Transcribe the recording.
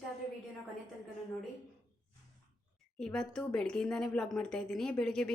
ಆದರೆ ವಿಡಿಯೋನ ಕೊನೆ ತನಕ ನೋಡಿ. ಇವತ್ತು ಬೆಳಗ್ಗೆಯಿಂದಾನೇ ವ್ಲಾಗ್ ಮಾಡ್ತಾಯಿದ್ದೀನಿ. ಬೆಳಗ್ಗೆ.